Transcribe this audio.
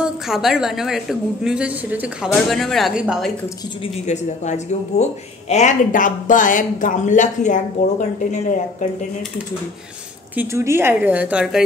খাবার বানাবার একটা গুড নিউজ আছে, সেটা হচ্ছে খাবার বানাবার আগেই বাবাই খিচুড়ি দিয়ে গেছে। দেখো আজকেও ভোগ, এক ডাব্বা, এক গামলা, এক বড় কন্টেনার, এক কন্টেনার খিচুড়ি আর তরকারি।